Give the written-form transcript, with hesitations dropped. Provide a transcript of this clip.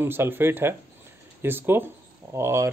Sulphate है इसको। और।